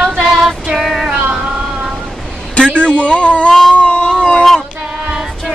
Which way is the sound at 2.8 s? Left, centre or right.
Left.